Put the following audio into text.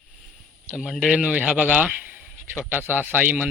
तर मंडळींनो, ह्या बघा छोटासा साई मंदिर.